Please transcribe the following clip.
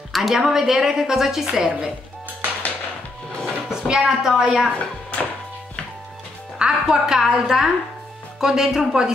Andiamo a vedere che cosa ci serve. Spianatoia, acqua calda con dentro un po' di